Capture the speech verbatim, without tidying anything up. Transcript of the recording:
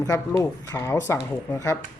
ครับลูกขาวสั่งหกนะครับ